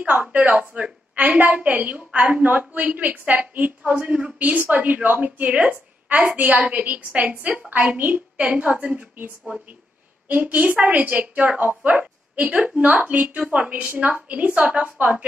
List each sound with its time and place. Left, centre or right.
0.0 s a woman's voice: right